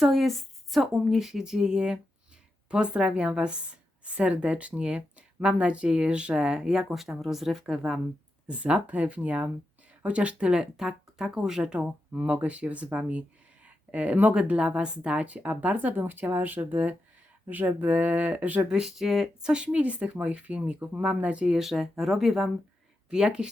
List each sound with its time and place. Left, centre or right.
0.0 s speech: centre
8.4 s speech: right
14.3 s speech: centre
18.7 s speech: centre
19.6 s speech: right
21.5 s speech: centre
23.0 s speech: centre